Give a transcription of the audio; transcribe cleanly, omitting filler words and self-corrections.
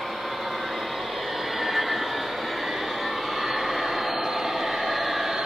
(no speech)